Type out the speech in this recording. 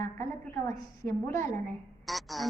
कालाचं कवा शेंबूड आला नाही.